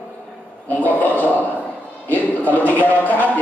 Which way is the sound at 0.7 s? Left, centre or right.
Left.